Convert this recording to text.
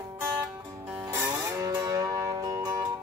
(no speech)